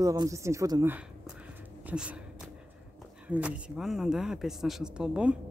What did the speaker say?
Вам заснять. Вот она. Сейчас. Видите, ванна, да, опять с нашим столбом.